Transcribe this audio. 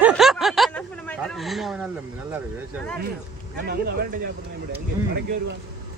உண்மையாவே நல்லா இருக்கு. நம்ம அங்க அவர்கிட்ட சாப்பிடுறோம் விட எங்க கடைக்கு வருவான்.